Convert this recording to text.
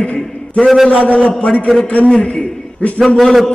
இருக்கு, தேவையில்லாதெல்லாம் படிக்கிற கண் இருக்கு, இஷ்டம் போல.